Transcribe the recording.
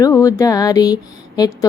ડમરુધારી. એ તો.